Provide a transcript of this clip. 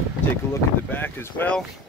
Take a look at the back as well.